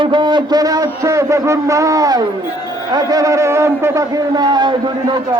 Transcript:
চলে আসছে দেখুন ভাই, একেবারে উড়ন্ত পাখির নাই দুটি নৌকা।